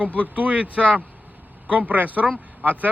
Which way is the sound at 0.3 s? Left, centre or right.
Right.